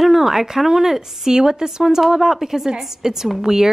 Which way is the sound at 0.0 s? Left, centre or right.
Centre.